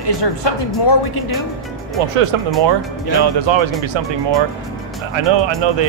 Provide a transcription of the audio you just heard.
Is there something more we can do? Well, I'm sure there's something more. You know, there's always going to be something more. I know.